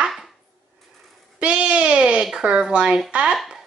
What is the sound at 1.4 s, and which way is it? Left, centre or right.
Speech, centre.